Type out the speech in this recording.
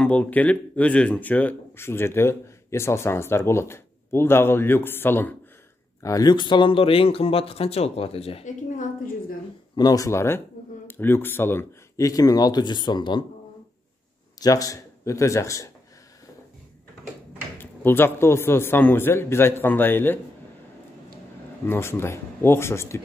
Болуп келип, өз өзүнчө ушул жерде эс алсаңыздар болот. Бул дагы люкс салон. Люкс салондор эң кымбаты канча болуп калат, эже? 2600дөн. Мына ушулар, э? Люкс салон 2600 сомдон. Жакшы, өтө жакшы. Бул жакта болсо санузел, биз айткандай эле, мына ушундай окшош тип.